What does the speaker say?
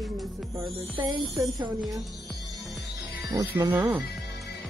Mrs. Barber. Thanks, Antonia. Oh, it's my mom.